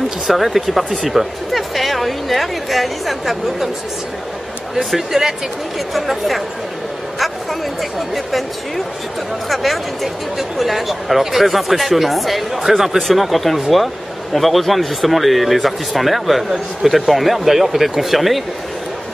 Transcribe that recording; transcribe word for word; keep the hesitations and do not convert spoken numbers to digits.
Qui s'arrête et qui participe. Tout à fait, en une heure, ils réalisent un tableau comme ceci. Le but de la technique étant de leur faire apprendre une technique de peinture tout au travers d'une technique de collage. Alors très impressionnant, très impressionnant quand on le voit. On va rejoindre justement les, les artistes en herbe, peut-être pas en herbe d'ailleurs, peut-être confirmés.